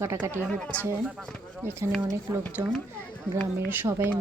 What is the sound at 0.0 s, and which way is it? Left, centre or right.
Speech, right.